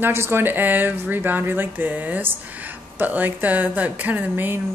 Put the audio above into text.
Not just going to every boundary like this, but like the kind of the main